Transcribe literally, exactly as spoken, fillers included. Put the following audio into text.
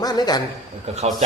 มาณในการ ก็เข้าใจ